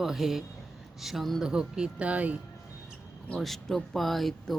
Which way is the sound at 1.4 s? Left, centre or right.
Centre.